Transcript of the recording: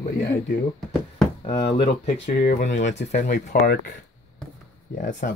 But yeah, I do. Little picture here when we went to Fenway Park. Yeah, it's not